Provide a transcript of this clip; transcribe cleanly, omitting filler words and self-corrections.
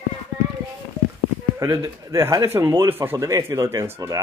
Hörru, det här är från morfar så det vet vi då inte ens vad det.